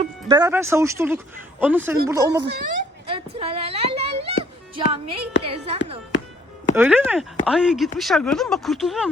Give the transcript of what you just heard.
Beraber savuşturduk. Onun senin burada olmadığını. Tralalalala. Camiye gitti Ezan. Öyle mi? Ay gitmişler, gördün mü? Bak kurtuldun.